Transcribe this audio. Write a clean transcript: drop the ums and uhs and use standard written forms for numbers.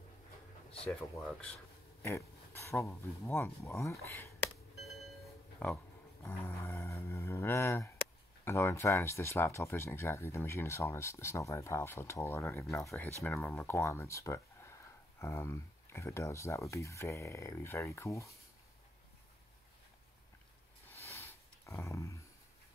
See if it works. It probably won't work. Oh. Although in fairness, this laptop isn't exactly, the machine it's on, it's not very powerful at all. I don't even know if it hits minimum requirements, but if it does, that would be very, very cool.